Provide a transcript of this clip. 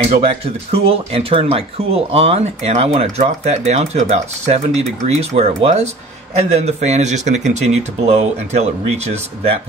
And go back to the cool and turn my cool on, and I want to drop that down to about 70 degrees where it was, and then the fan is just going to continue to blow until it reaches that.